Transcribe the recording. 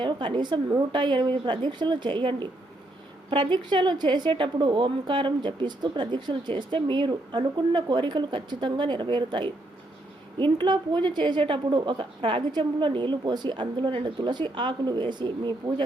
కనీసం 108 ప్రదక్షిణలు చేయండి. ప్రదక్షిణలు చేసేటప్పుడు ఓంకారం జపిస్తూ ప్రదక్షిణలు చేస్తే మీరు అనుకున్న కోరికలు ఖచ్చితంగా నెరవేరుతాయి. ఇంట్లో పూజ చేసేటప్పుడు ఒక రాగి చెంబులో నీళ్లు పోసి అందులో 2 తులసి ఆకులు వేసి మీ పూజ.